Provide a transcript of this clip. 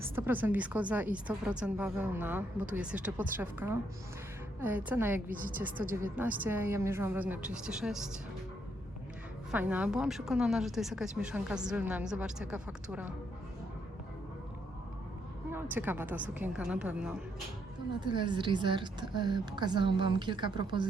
100% wiskoza i 100% bawełna, bo tu jest jeszcze podszewka. Cena, jak widzicie, 119, ja mierzyłam rozmiar 36. Fajna, byłam przekonana, że to jest jakaś mieszanka z lnem. Zobaczcie, jaka faktura. No, ciekawa ta sukienka na pewno. To na tyle z Reserved. Pokazałam Wam kilka propozycji.